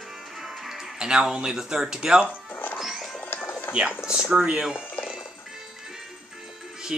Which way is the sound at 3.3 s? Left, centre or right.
Left.